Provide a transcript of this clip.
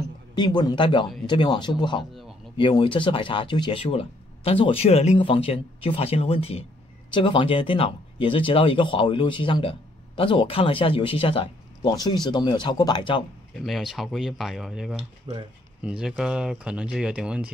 并不能代表你这边网速不好。原为这次排查就结束了，但是我去了另一个房间，就发现了问题。这个房间的电脑也是接到一个华为路由器上的，但是我看了一下游戏下载，网速一直都没有超过100兆，也没有超过100哦，这个。对，你这个可能就有点问题。